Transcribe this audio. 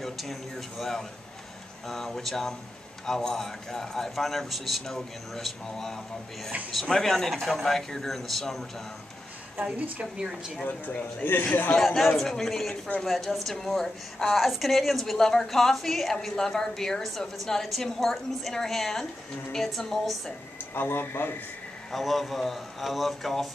Go 10 years without it, which I like. If I never see snow again the rest of my life, I'd be happy. So maybe I need to come back here during the summertime. Yeah, you need to come here in January. But, yeah, that's what we need from Justin Moore. As Canadians, we love our coffee and we love our beer, so if it's not a Tim Hortons in our hand, it's a Molson. I love both. I love coffee.